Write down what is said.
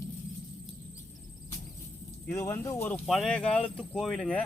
இது வந்து ஒரு பழைய காலத்து கோவிலுங்க.